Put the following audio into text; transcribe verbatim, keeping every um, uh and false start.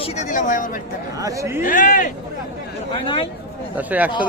শীতে দিলাম ভাই আমার বাড়িতে। দর্শক, একশো।